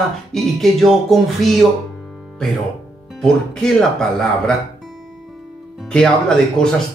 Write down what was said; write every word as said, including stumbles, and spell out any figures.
y que yo confío. Pero, ¿por qué la palabra que habla de cosas